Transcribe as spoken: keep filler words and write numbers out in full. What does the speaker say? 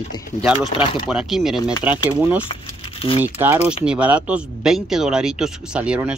Ya los traje por aquí, miren, me traje unos ni caros ni baratos, veinte dolaritos salieron.